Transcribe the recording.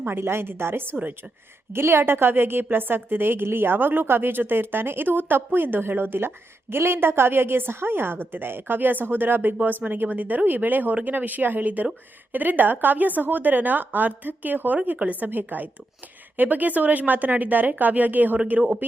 ಮಾಡಿಲ್ಲ ಎಂದಿದ್ದಾರೆ ಸೂರಜ್. ಗಿಲ್ಲಿ ಆಟ ಕಾವ್ಯಗೆ ಪ್ಲಸ್ ಆಗ್ತಿದೆ. ಗಿಲ್ಲಿ ಯಾವಾಗಲೂ ಕಾವ್ಯ ಜೊತೆ ಇರ್ತಾನೆ. ಇದು ತಪ್ಪು ಎಂದು ಹೇಳೋದಿಲ್ಲ. ಗಿಲ್ಲಿಯಿಂದ ಕಾವ್ಯಗೆ ಸಹಾಯ ಆಗುತ್ತಿದೆ. ಕಾವ್ಯ ಸಹೋದರ ಬಿಗ್ ಬಾಸ್ ಮನೆಗೆ ಬಂದಿದ್ದರು. ಈ ವೇಳೆ ಹೊರಗಿನ ವಿಷಯ ಹೇಳಿದ್ದರು. ಇದರಿಂದ ಕಾವ್ಯ ಸಹೋದರನ ಅರ್ಧಕ್ಕೆ ಹೊರಗೆ ಕಳಿಸಬೇಕಾಯಿತು. ಈ ಬಗ್ಗೆ ಸೂರಜ್ ಮಾತನಾಡಿದ್ದಾರೆ. ಕಾವ್ಯಗೆ ಹೊರಗಿರೋ.